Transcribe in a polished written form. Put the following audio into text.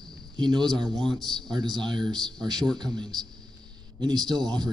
He knows our wants, our desires, our shortcomings, and he still offers.